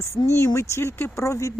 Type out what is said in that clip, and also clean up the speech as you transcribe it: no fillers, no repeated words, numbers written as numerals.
Ні, ми тільки про.